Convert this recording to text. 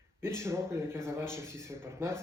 Більше року, як я завершив всі свої партнерства.